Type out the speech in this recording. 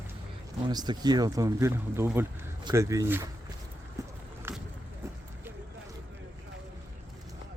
Ось такий автомобіль у дубль кабіні.